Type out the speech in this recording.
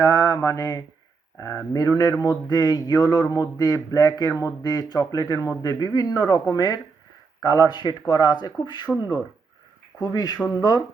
মানে মেরুনের মধ্যে, ইয়েলোর মধ্যে, ব্ল্যাকের মধ্যে, চকলেটের মধ্যে বিভিন্ন রকমের কালার শেড করা আছে। খুব সুন্দর, খুবই সুন্দর।